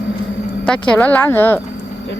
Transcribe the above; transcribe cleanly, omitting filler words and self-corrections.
Ta khéo lab lab ntawd.